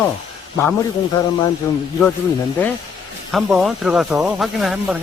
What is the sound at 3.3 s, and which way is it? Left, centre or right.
Speech, centre.